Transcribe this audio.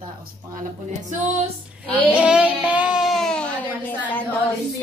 Tao sa pangalan po ni Jesus. Amen! Father, the Son, the Holy